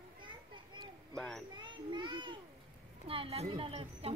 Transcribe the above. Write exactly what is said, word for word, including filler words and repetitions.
បាទ ថ្ងៃឡើងនៅលើចុង។